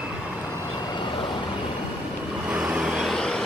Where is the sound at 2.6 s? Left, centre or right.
Centre.